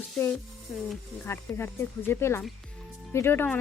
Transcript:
ঘাঁটতে ঘাঁটতে খুঁজে পেলাম। ভিডিওটা।